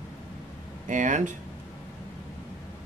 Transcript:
And